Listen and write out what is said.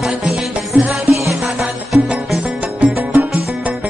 أكيد ساقي ححن.